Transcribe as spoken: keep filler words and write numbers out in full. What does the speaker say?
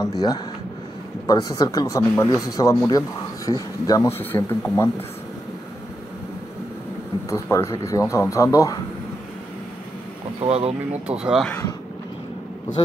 Al día. Y parece ser que los animales sí se van muriendo, sí, ya no se sienten como antes. Entonces parece que sigamos avanzando. ¿Cuánto va? Dos minutos, ¿ah? Entonces.